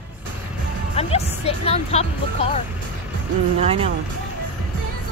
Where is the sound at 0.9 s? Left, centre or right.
Centre.